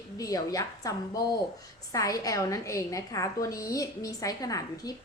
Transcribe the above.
เดี่ยวยักษ์จัมโบ้ไซส์ L นั่นเองนะคะ ตัวนี้มีไซส์ขนาดอยู่ที่